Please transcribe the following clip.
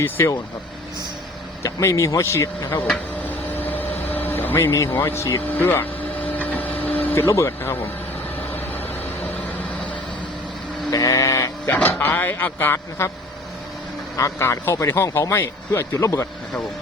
ดีเซลนะครับ จะไม่มีหัวฉีดนะครับผม จะไม่มีหัวฉีดเพื่อ จุดระเบิดนะครับผม แต่จะใช้อากาศนะครับ อากาศเข้าไปในห้องเผาไหม้เพื่อจุดระเบิดนะครับผม